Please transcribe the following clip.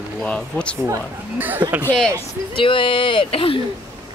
Love. What's love? Kiss. Do it.